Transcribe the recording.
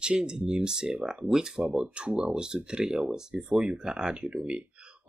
Change the name server. Wait for about 2 hours to 3 hours before you can add your domain.